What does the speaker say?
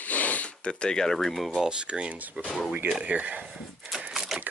That they got to remove all screens before we get here.